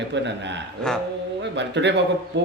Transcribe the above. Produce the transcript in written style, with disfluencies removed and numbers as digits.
เพิ่นน่ะนะ โอ้ย บัดนี้จนได้ว่าป